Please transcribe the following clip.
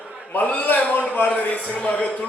ಮಲ್ಲ amount ಮಾಡಿದ್ರೆ ಈ ಸಿನಿಮಾಗೆ. ತುಳು.